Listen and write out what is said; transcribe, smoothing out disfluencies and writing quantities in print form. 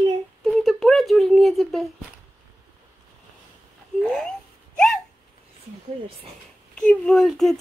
তুমি তো পুরো ঝুড়ি নিয়ে যাবে। কি বলতে?